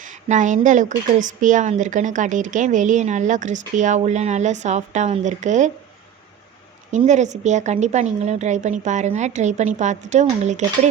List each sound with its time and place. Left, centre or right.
0.0 s a woman's voice: right
6.9 s a woman's voice: right